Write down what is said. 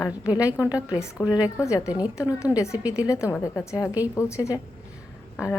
আর bell আইকনটা press করে রেখো, যাতে নিত্য নতুন রেসিপি দিলে তোমাদের কাছে আগেই পৌঁছে যায়। আর